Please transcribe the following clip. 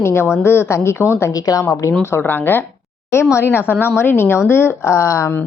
நீங்கள் வந்து தங்கிக்கவும் தங்கிக்கலாம் அப்படின்னு சொல்கிறாங்க. அதே மாதிரி நான் சொன்ன மாதிரி நீங்கள் வந்து.